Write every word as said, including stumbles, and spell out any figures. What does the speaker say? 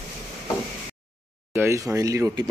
Guys finally roti.